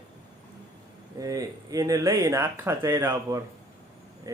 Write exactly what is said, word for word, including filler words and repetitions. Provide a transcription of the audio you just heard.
એ એને લઈને આખા ચહેરા ઉપર.